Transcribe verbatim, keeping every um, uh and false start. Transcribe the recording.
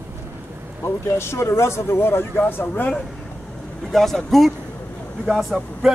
But we can show the rest of the world that you guys are ready, you guys are good, you guys are prepared.